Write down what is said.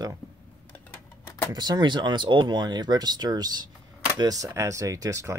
And for some reason on this old one, it registers this as a disc.